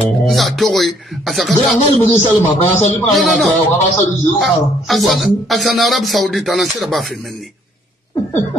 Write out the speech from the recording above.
N sa toxi, a sa xa. Ngali mixi salima, mais a sali. Non, non, non. A sa na Arabie Saoudite, a na se rabafe mɛnni.